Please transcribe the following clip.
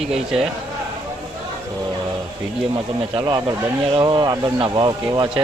ગઈ છે. તો વિડીયોમાં તમે ચાલો આગળ બન્યા રહો, આગળના ભાવ કેવા છે.